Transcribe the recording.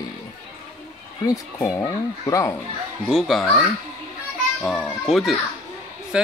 프린스콩, 브라운, 무간, 골드.